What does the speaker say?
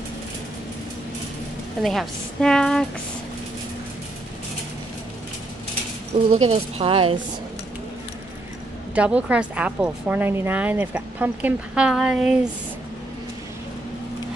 And they have snacks. Ooh, look at those pies. Double crust apple, $4.99. They've got pumpkin pies.